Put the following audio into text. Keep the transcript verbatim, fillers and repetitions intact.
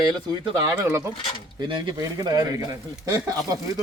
കയ്യിൽ സുജിത്ത് താഴെ ഉള്ളപ്പം പിന്നെ എനിക്ക് പേടിക്കേണ്ട കാര്യമില്ല. അപ്പൊ സുജിത്ത്.